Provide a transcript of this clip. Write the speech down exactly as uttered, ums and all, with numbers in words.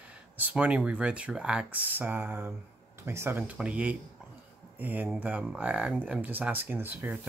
This morning we read through Acts uh, twenty-seven, twenty-eight, and um, I, I'm, I'm just asking the Spirit to